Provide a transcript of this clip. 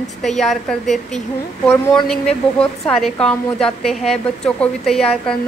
तैयार कर देती हूँ। और मॉर्निंग में बहुत सारे काम हो जाते हैं, बच्चों को भी तैयार करना।